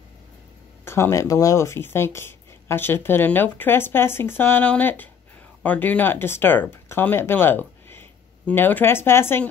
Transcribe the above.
Comment below if you think I should put a no trespassing sign on it or do not disturb. Comment below. No trespassing.